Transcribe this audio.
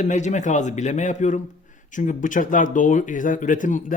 Mercimek ağzı bileme yapıyorum. Çünkü bıçaklar üretimde.